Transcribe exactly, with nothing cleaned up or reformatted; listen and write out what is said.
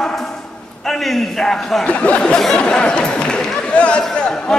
أنا نزعخان.